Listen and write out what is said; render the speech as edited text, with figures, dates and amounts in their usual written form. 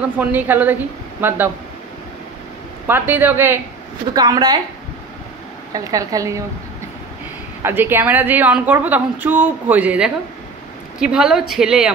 Phone নিয়ে খেলো দেখি, বাদ দাও, বাদ দিয়ে দে ওকে, শুধু কামড়ায়। খেল খেল খেল নিয়ে। আর যে ক্যামেরা যেই অন করবো তখন চুপ হয়ে যায়। দেখো কি ভালো ছেলে।